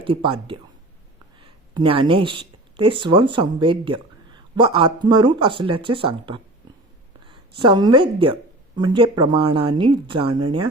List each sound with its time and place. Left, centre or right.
0.0 s speech: centre